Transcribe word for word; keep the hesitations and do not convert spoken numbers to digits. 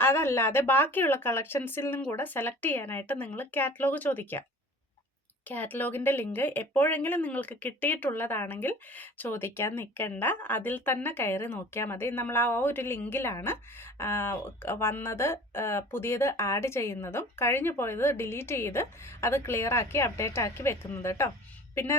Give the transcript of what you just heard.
അതല്ലാതെ ബാക്കിയുള്ള കളക്ഷൻസിൽ നിന്നും കൂടെ സെലക്ട് ചെയ്യാനായിട്ട് നിങ്ങൾ കാറ്റലോഗ് ചോദിക്കുക. കാറ്റലോഗിന്റെ ലിങ്ക് എപ്പോഴെങ്കിലും നിങ്ങൾക്ക് കിട്ടിയിട്ടുള്ളതാണെങ്കിൽ ചോദിക്കാൻ നിൽക്കണ്ട, അതിൽ തന്നെ കയറി നോക്കിയാൽ മതി. നമ്മൾ ആ ഒരു ലിങ്കിലാണ് വന്നത് പുതിയത് ആഡ് ചെയ്യുന്നതും കഴിഞ്ഞു പോയത് ഡിലീറ്റ് ചെയ്ത് അത് ക്ലിയറാക്കി അപ്ഡേറ്റ് ആക്കി വെക്കുന്നത് കേട്ടോ. പിന്നെ.